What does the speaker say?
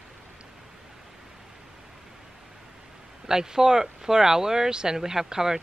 Like four hours, and we have covered